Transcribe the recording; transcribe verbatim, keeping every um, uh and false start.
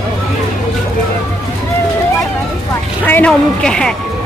ให้นมแกะ